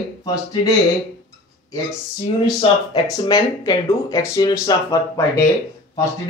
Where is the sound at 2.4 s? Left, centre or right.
Centre.